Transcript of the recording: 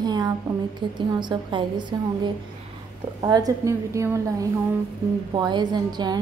हैं आप? उम्मीद करती हूँ सब खैरियत से होंगे। तो आज अपनी वीडियो में लाई हूँ boys and gents.